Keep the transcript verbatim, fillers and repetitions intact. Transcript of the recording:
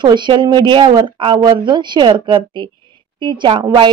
Social मीडियावर आवर्जून share करते. तिच्या वाईट.